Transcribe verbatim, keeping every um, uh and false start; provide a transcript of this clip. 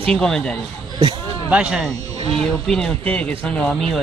Sin comentarios. Vayan y opinen ustedes que son los amigos.